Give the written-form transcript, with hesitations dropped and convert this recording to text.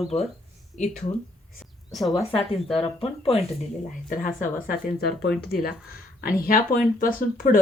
बरोबर इथून 7.25 इंचावर आपण पॉईंट दिलेला आहे. तर हा 7.25 इंचावर पॉईंट दिला आणि ह्या पॉईंटपासून पुढं.